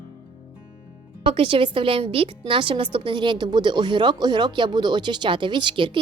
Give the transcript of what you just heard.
Поки що відставляємо в бік, нашим наступним інгредієнтом буде огірок. Огірок я буду очищати від шкірки.